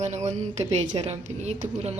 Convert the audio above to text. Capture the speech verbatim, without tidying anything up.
ಒಂತೆ ಬೇಜಾರು ಆಪಿನಿ ಈತ್ ಪೂರ.